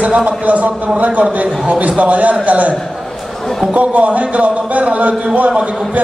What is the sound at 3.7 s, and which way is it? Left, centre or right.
A man's voice, right.